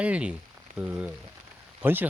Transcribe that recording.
빨리 그 번식.